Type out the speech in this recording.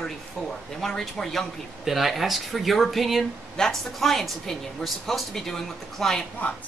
34. They want to reach more young people. Did I ask for your opinion? That's the client's opinion. We're supposed to be doing what the client wants.